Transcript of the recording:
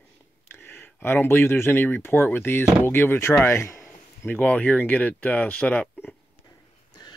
I don't believe there's any report with these. We'll give it a try. Let me go out here and get it set up.